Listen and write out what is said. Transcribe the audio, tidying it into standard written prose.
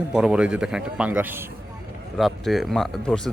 বড় বড় এই যে দেখেন একটা পাঙ্গাস রাত্রে ধরছে।